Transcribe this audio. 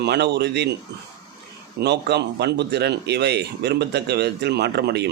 மன உறுதி, நோக்கம், பண்புத்திறன் இவை விரும்பத்தக்க விதத்தில் மாற்றமடையும்.